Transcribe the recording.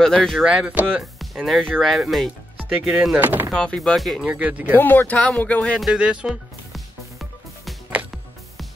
But there's your rabbit foot, and there's your rabbit meat. Stick it in the coffee bucket and you're good to go. One more time, we'll go ahead and do this one.